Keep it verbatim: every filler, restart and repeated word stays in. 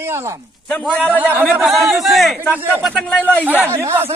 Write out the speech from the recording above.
ચમ નહીં આલો લ્યા? અમે પકડ્યું છે. ચકતા પતંગ લઈ લો યાર.